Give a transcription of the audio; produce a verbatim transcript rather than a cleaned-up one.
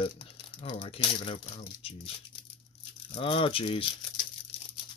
Oh, I can't even open. Oh, jeez. Oh, jeez.